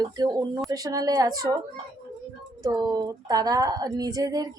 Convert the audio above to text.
কেউ অন্য প্রফেশনালে আছো, তো তারা নিজেদের।